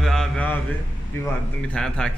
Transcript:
Abi abi. Bir baktım bir tane takip.